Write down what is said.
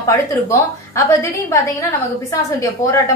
படுத்திருப்போம். அப்ப திடீர்னு பாத்தீங்கன்னா நமக்கு பிசாசுடைய போராட்டம்.